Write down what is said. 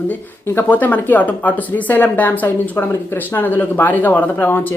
ఇంకా పోతే మనకి అటు శ్రీశైలం డ్యామ్ సైడ్ నుంచి కూడా మనకి కృష్ణా నదిలోకి భారీగా వరద ప్రవాహం.